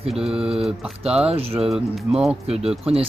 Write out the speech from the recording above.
De partage, manque de connaissance.